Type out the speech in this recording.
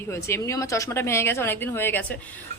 হয়েছে। এমনি আমার চশমাটা ভেঙে গেছে, অনেকদিন হয়ে গেছে।